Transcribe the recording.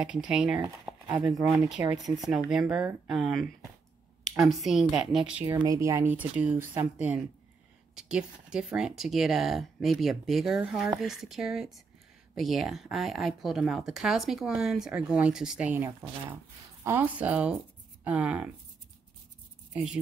Container. I've been growing the carrots since November. I'm seeing that next year maybe I need to do something to get different to get maybe a bigger harvest of carrots. But yeah, I pulled them out. The cosmic ones are going to stay in there for a while. Also, as you